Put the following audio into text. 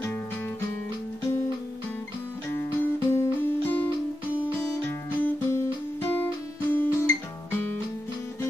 (no speech)